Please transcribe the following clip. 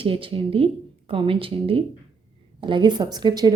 Share చేయండి, comment చేయండి, అలాగే సబ్స్క్రైబ్ చేయడం.